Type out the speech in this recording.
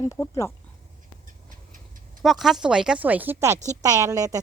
พุธหรอก ว่าเขาสวยก็สวยขี้แตกขี้แตนเลยแต่